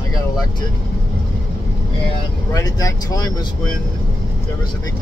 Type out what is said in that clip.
I got elected, and right at that time was when there was a big